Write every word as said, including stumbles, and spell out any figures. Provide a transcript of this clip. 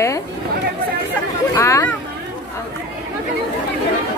Eh? Ah?